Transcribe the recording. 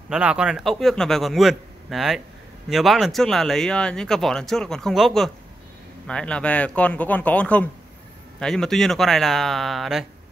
Đó là con này ốc yếc là về còn nguyên. Đấy. Nhiều bác lần trước là lấy những cặp vỏ lần trước là còn không có ốc cơ. Đấy, là về con có con có con không. Đấy, nhưng mà tuy nhiên là con này là đây.